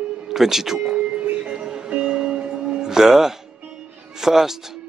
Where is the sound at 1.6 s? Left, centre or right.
Right.